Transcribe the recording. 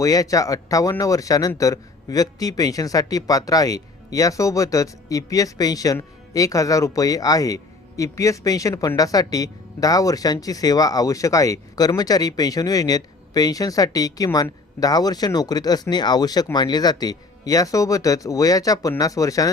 वयाच्या 58 वर्षानंतर व्यक्ती पेन्शनसाठी पात्र आहे. यासोबतच EPS pension 1000 रुपये आहे. EPS pension फंडासाठी 10 वर्षांची सेवा आवश्यक आहे. कर्मचारी पेन्शन योजनेत पेन्शनसाठी किमान 10 वर्ष नोकरीत असणे आवश्यक मानले जाते. यासोबतच वयाच्या 50 वर्षानंतर.